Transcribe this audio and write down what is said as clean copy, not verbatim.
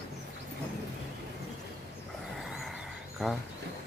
가.